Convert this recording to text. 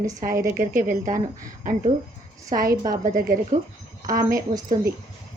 సాయి దగ్గరికి వెళ్తాను అంటూ సాయిబాబా దగ్గరకు ఆమె వస్తుంది.